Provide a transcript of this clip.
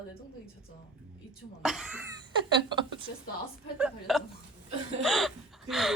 내 동생이 쳤잖아. 2초 만에. 그래서 나 아스팔트 발렸잖아.